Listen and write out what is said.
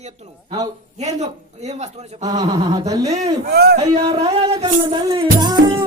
చెప్తున్నావు. అవు. ఏందో ఏం వస్తువు చెప్పు. ఆహాహా, తల్లి అయ్యా రాయాల కన్న తల్లి.